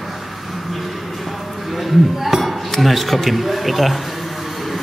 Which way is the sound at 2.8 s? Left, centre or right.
Centre.